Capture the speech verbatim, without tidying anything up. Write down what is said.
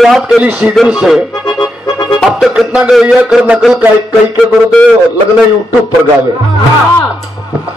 शुरुआत करी सीजन से। अब तक कितना गैया कर नकल कई के गुरुदेव लगना यूट्यूब पर गावे।